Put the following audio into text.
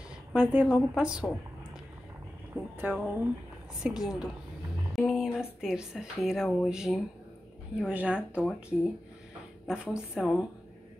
Mas daí logo passou. Então, seguindo. Meninas, terça-feira hoje, e eu já tô aqui na função.